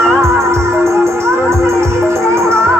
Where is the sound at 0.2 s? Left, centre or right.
Right.